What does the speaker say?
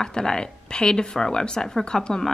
That I paid for a website for a couple of months.